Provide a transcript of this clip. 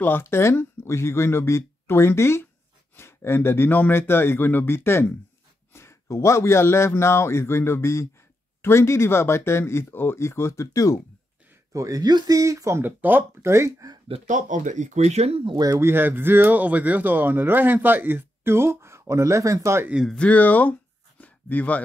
plus 10, which is going to be 20, and the denominator is going to be 10. So what we are left now is going to be 20 divided by 10 is equal to 2. So if you see from the top, okay, the top of the equation where we have 0 over 0, so on the right hand side is 2, on the left hand side is 0 divided